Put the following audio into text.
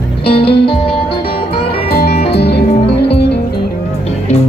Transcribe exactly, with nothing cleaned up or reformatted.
(no speech)